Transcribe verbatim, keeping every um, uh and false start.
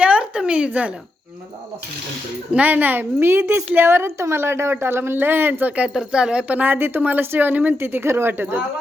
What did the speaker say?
त्यावर तुम्ही झालं. मला आला असेल कोणतरी. नाही नाही, मी दिसल्यावरच तुम्हाला डाऊट आला, म्हणलं ह्यांचं काय तर चालू आहे. पण आधी तुम्हाला शिवानी म्हणते ती खरं वाटत होतं. मला.